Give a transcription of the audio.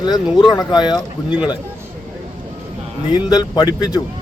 നൂറുകണക്കായ കുഞ്ഞുങ്ങളെ നീന്തൽ പഠിപ്പിച്ചു.